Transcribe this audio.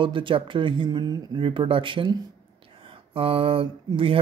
The chapter human reproduction. We have